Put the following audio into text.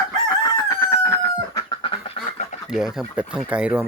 เลี้ยงทั้งเป็ดทั้งไก่รวม